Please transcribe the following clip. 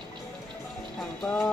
Thẳng